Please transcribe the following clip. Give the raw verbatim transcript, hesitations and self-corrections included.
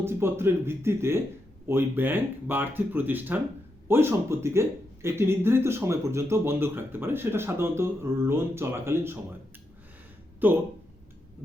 অনুমতিপত্রের ভিত্তিতে ওই ব্যাংক বা আর্থিক প্রতিষ্ঠান ওই সম্পত্তিকে একটি নির্ধারিত সময় পর্যন্ত বন্ধক রাখতে পারে, সেটা সাধারণত লোন চলাকালীন সময়। তো।